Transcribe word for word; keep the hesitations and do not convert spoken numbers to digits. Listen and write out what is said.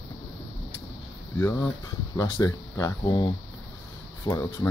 Yup, last day, back home. Fly out tonight.